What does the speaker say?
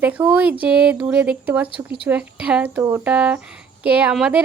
দেখো ওই যে দূরে দেখতে পাচ্ছ কিছু একটা, তো ওটাকে আমাদের।